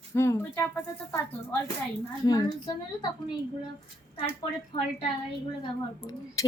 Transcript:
ওইটা আপাতত পাথর অল টাইম। আর মানুষজন এলে তখন এইগুলো, তারপরে ফলটা এইগুলো ব্যবহার করবো।